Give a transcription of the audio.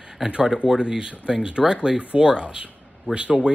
and try to order these things directly for us. We're still waiting.